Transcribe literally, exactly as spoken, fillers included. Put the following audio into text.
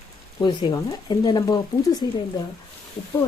பூஜை செய்வாங்க. இந்த நம்ம பூஜை செய்கிற இந்த உப்பை.